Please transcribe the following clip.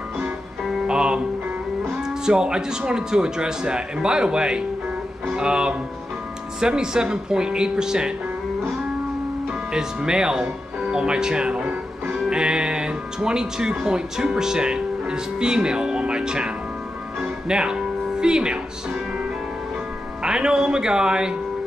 So I just wanted to address that. And by the way, 77.8% is male on my channel and 22.2% is female on my channel. Now, females, I know I'm a guy.